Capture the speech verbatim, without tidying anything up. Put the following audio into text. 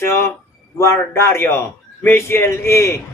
Guardario, Michelle E.